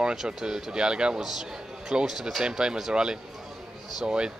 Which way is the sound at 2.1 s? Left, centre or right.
Centre.